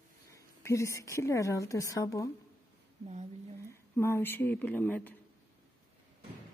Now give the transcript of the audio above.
Birisi kil herhalde sabun. Mavi mi? Mavi şeyi bilemedim.